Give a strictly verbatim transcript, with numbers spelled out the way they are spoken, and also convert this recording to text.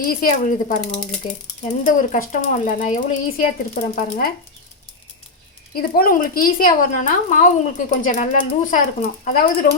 ஈஸியாக விழுது பாருங்கள். உங்களுக்கு எந்த ஒரு கஷ்டமும் இல்லை. நான் எவ்வளோ ஈஸியாக திருப்புறேன் பாருங்கள். இது போல் உங்களுக்கு ஈஸியாக வரணும்னா மாவு உங்களுக்கு கொஞ்சம் நல்லா லூஸாக இருக்கணும். அதாவது ரொம்ப.